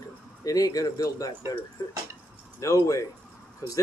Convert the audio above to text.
It ain't going to build back better. No way. Because